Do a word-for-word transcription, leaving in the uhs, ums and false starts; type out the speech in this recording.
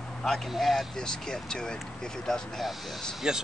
I can add this kit to it if it doesn't have this. Yes, sir.